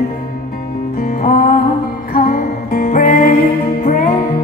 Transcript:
Oh, come, break, break.